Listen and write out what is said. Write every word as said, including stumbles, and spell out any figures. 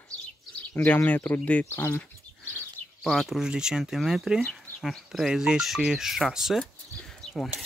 Un diametru de cam patruzeci de centimetri, treizeci și șase. Bun.